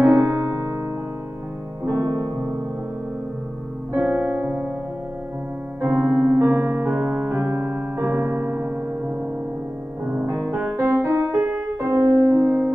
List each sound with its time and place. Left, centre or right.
0.1 s piano: right
3.9 s music: right
5.8 s piano: right
6.6 s piano: right
7.0 s piano: centre
7.2 s piano: right
10.2 s music: right
11.3 s music: right
12.0 s music: right